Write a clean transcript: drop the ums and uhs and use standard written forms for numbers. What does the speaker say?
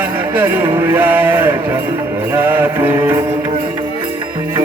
करूया शंकराचे.